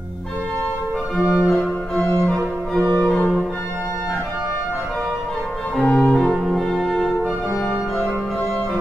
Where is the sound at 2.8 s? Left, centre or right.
Left.